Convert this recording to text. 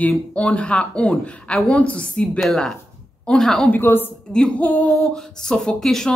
Game on her own. I want to see Bella on her own, because the whole suffocation.